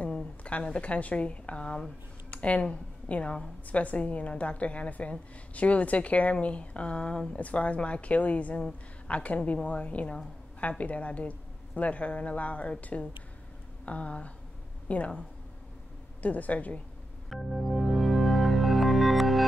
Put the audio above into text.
In kind of the country. And, you know, especially, you know, Dr. Hanifan, she really took care of me as far as my Achilles, and I couldn't be more, you know, happy that I did let her and allow her to, you know, do the surgery.